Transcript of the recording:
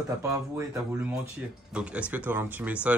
T'as pas avoué, t'as voulu mentir. Donc, est-ce que tu auras un petit message?